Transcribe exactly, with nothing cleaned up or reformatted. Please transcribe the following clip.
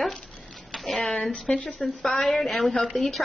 And Pinterest inspired, and we hope that you try.